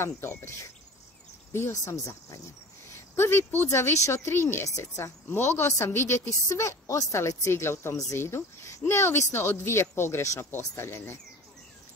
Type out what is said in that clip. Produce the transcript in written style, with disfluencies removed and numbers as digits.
Dobrih. Bio sam zapanjen. Prvi put za više od 3 mjeseca mogao sam vidjeti sve ostale cigle u tom zidu, neovisno od dvije pogrešno postavljene.